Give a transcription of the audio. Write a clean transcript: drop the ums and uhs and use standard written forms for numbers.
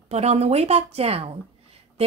But on the way back down, there